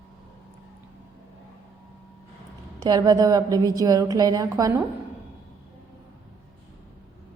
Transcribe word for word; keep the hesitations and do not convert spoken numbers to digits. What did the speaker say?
ત્યારબાદ હવે આપણે બીજી વાર ઉથલાઈ નાખવાનું.